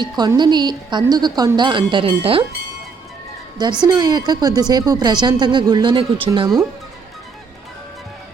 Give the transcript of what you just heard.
ఈ కొండని కందుక కొండ అంటారంట. దర్శనం అయ్యాక కొద్దిసేపు ప్రశాంతంగా గుళ్ళోనే కూర్చున్నాము.